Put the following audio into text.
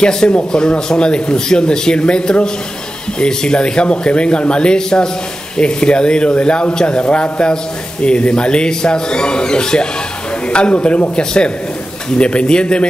¿Qué hacemos con una zona de exclusión de 100 metros? Si la dejamos que vengan malezas, es criadero de lauchas, de ratas, de malezas, o sea, algo tenemos que hacer, independientemente.